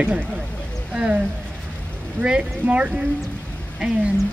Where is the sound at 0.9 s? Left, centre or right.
Centre.